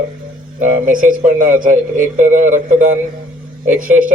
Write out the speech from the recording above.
Message पण जाईल. एक तर रक्तदान एक श्रेष्ठ.